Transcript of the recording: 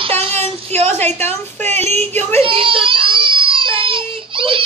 Tan ansiosa y tan feliz. Yo me siento tan feliz.